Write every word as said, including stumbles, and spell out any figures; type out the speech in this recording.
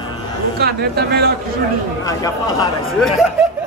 O Caneta é melhor que o Juninho. Ah, já falaram isso.